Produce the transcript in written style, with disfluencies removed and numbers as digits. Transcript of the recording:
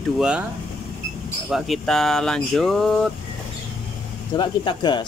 2. Coba kita lanjut. Coba kita gas.